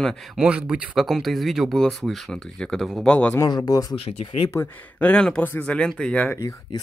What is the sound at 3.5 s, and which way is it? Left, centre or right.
Speech, left.